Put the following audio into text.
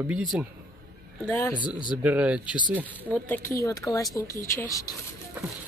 Победитель. Да. Забирает часы. Вот такие вот классненькие часики.